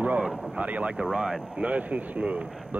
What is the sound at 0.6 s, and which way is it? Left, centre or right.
Speech, right.